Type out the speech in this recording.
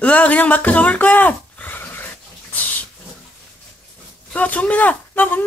으아, 그냥 마크 접을 거야. 으아, 좀비다. 나 못.